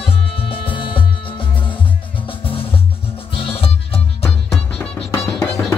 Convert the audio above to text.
(no speech)